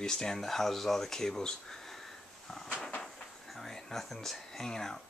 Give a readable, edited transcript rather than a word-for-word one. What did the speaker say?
Stand that houses all the cables. That way nothing's hanging out.